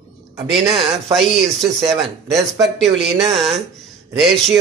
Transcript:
அப்படின்னா 5:7. ரெஸ்பெக்டிவ்லினா ரேஷியோ.